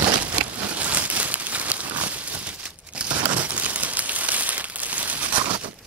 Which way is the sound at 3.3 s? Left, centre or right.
Right.